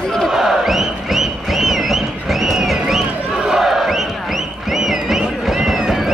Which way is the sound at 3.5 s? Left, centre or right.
Centre.